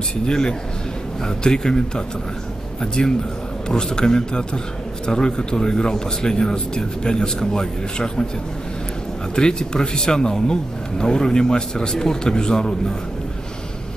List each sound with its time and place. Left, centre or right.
0.3 s a man's voice: centre
9.3 s speech: centre